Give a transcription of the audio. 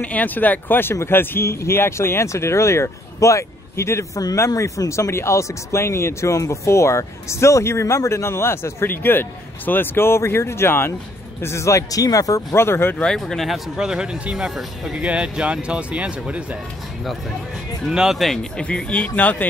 Answer that question because he actually answered it earlier, but he did it from memory from somebody else explaining it to him before. Still, he remembered it nonetheless. That's pretty good. So let's go over here to John. This is like team effort, brotherhood, right? We're going to have some brotherhood and team effort. Okay, go ahead, John. Tell us the answer. What is that? Nothing. Nothing. If you eat nothing.